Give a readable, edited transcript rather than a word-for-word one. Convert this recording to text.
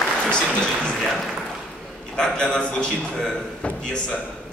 Совсем даже не зря. Итак, для нас звучит пьеса.